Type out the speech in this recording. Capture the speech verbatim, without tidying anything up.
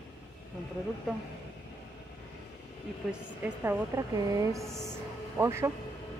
Buen producto. Y pues esta otra que es ocho.